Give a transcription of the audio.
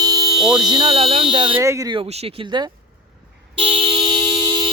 Orijinal alarm devreye giriyor bu şekilde.